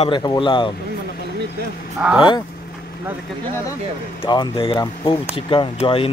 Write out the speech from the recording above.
Abre ese volado. ¿Eh? La de que tiene adentro. ¿Dónde, gran puchica? Yo ahí.